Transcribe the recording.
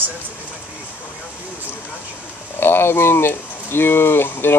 Sense that they might be going after you? Is it a good match? I mean, they don't.